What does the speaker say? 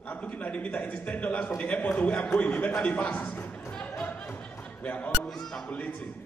I'm looking at the meter. It is $10 from the airport to where I'm going. You better be fast. We are always calculating.